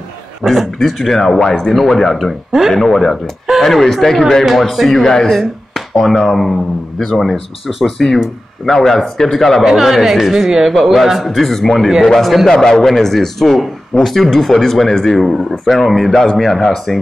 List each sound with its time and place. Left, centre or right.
0.5 s speech: centre
1.4 s speech: centre
1.7 s speech: centre
2.1 s speech: centre
2.7 s speech: centre
4.5 s speech: centre
9.7 s speech: centre
12.2 s speech: centre
12.4 s speech: centre
15.6 s speech: centre
16.0 s speech: centre